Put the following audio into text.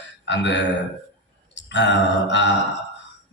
அந்த.